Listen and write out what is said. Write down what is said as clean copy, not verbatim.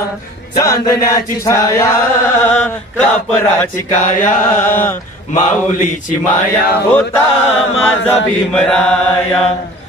चांदण्याची छाया, कापराची काया, माऊलीची माया होता माझा भीमराया.